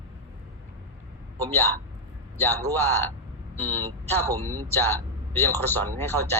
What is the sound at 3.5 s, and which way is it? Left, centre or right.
Vehicle, centre.